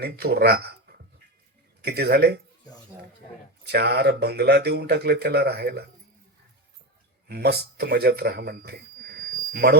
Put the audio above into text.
तू राहा. किती झाले? चार बंगला देऊन टाकले त्याला राहायला. मस्त मजात राहा म्हणते. म्हणून.